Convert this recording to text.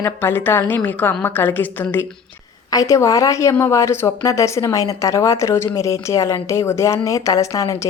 ఫలితాల్ని మీకు అమ్మ కలిగిస్తుంది. అయితే వారాహి అమ్మవారు స్వప్న దర్శనమైన తర్వాత రోజు మీరు ఏం చేయాలంటే ఉదయాన్నే తలస్నానం.